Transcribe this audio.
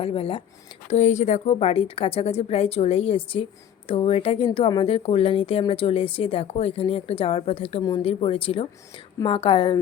সকালবেলা। তো এই যে দেখো বাড়ির কাছাকাছি প্রায় চলেই এসেছি। তো এটা কিন্তু আমাদের কল্যাণীতে আমরা চলে এসেছি। দেখো এখানে একটা যাওয়ার পথে একটা মন্দির পড়েছিল, মা।